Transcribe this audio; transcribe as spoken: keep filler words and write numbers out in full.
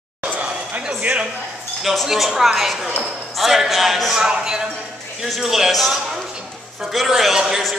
I can go get them. We No, screw it. tried. Screw it. All right, guys. Go out and get 'em. Here's your list. For good or ill, here's your.